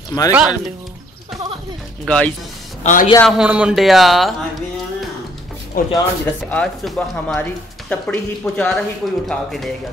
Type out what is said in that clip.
हमारे घर गाइस आया हुण मुंडिया। ओ जान जी, आज सुबह हमारी तपड़ी ही पुचारा ही कोई उठा के ले गया।